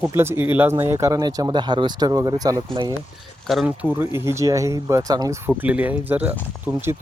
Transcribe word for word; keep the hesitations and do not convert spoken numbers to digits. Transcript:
कुठलंच इलाज नाही आहे, कारण याच्यामध्ये हार्वेस्टर वगैरे चालत नाही आहे, कारण तूर ही जी आहे ही ब चांगलीच फुटलेली आहे. जर तुमची.